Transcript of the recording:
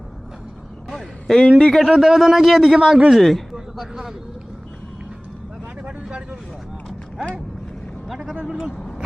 এই ইন্ডিকেটর দেবে তো নাকি এদিকে বাঁকবে যে?